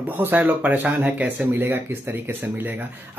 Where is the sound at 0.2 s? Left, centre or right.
Right.